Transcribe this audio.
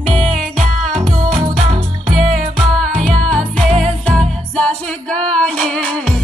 Меня туда, где моя звезда зажигает.